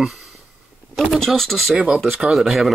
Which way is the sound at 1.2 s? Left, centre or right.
Centre.